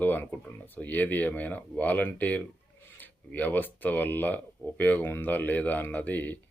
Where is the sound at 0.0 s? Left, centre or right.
Left.